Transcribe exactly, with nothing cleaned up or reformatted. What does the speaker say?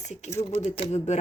Які ви будете вибирати.